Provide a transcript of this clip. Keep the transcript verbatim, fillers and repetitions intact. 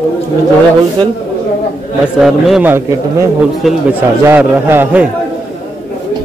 ये जो है होलसेल बाजार में, मार्केट में होलसेल बेचा जा रहा है।